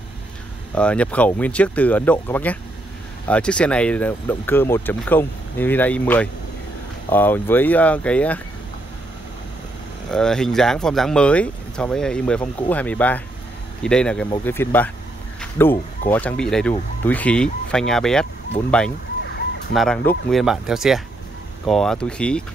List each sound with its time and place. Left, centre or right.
0.7 s speech: centre
10.1 s speech: centre